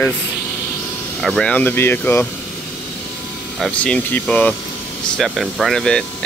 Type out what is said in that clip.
Around the vehicle, I've seen people step in front of it.